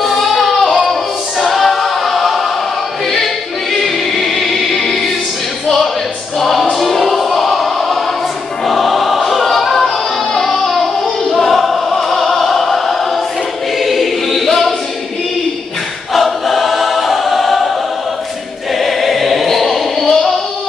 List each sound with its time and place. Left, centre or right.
0.0 s child singing: centre
1.4 s choir: centre
3.7 s music: centre
6.4 s music: centre
7.5 s choir: centre
8.6 s music: centre
13.8 s choir: centre
16.1 s choir: centre
18.8 s choir: centre
20.1 s a sound: centre